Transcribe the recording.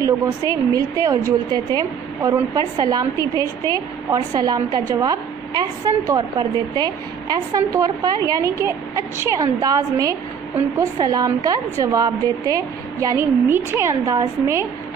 लोगों से मिलते और जुलते थे और उन पर सलामती भेजते और सलाम का जवाब अहसन तौर पर देते। अहसन तौर पर यानी कि अच्छे अंदाज़ में उनको सलाम का जवाब देते, यानी मीठे अंदाज़ में।